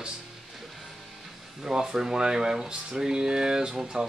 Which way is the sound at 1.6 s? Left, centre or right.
Right.